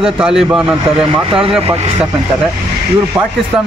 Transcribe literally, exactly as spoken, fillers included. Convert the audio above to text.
ತಾಲಿಬಾನ್ ಅಂತಾರೆ, ಮಾತಾಡಿದ್ರೆ ಪಾಕಿಸ್ತಾನ ಅಂತಾರೆ. ಇವರು ಪಾಕಿಸ್ತಾನ.